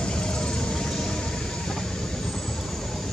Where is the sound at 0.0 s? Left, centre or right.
Left.